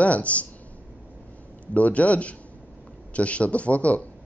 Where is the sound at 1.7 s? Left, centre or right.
Left.